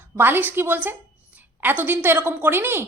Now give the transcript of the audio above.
বালিশ কি বলছে? এতদিন তো এরকম করিনি।